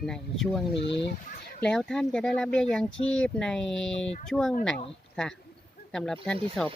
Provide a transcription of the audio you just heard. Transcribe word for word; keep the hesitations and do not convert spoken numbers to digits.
ในช่วงนี้ แล้วท่านจะได้รับเบี้ยยังชีพใน ช่วงไหนค่ะ สำหรับท่านที่สอบ